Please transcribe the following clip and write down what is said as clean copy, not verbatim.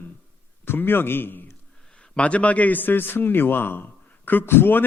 분명히 마지막에 있을 승리와 그 구원의